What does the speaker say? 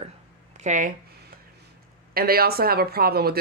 Okay? And they also have a problem with